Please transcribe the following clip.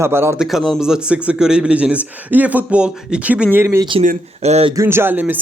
Haber artık kanalımızda sık sık görebileceğiniz eFootball 2022'nin güncellemesi.